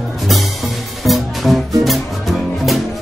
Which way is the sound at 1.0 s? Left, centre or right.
Centre.